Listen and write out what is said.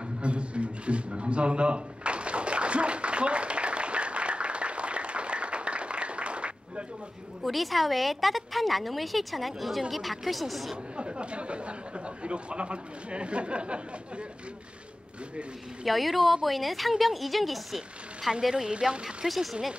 가득하셨으면 좋겠습니다. 감사합니다. 우리 사회의 따뜻한 나눔을 실천한 이준기, 박효신 씨. 여유로워 보이는 상병 이준기 씨, 반대로 일병 박효신 씨는